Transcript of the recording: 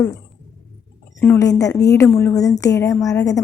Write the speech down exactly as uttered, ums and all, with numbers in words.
நுழைந்தார். வீடு முழுவதும் தேட மரகதம்.